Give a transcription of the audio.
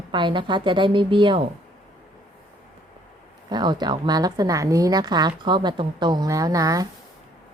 ไปนะคะ จะได้ไม่เบี้ยว ก็ออกจะออกมาลักษณะนี้นะคะ เข้ามาตรงๆแล้วนะ